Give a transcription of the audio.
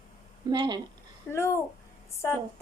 แม่ ลูก ส